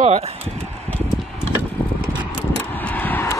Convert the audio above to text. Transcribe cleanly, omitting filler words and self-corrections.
But